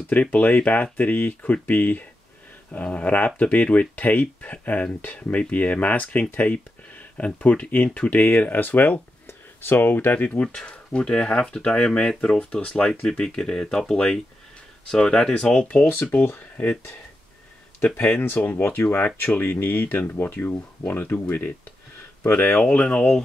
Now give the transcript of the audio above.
The AAA battery could be wrapped a bit with tape and maybe a masking tape and put into there as well, so that it would have the diameter of the slightly bigger AA. So that is all possible. It depends on what you actually need and what you want to do with it. But all in all,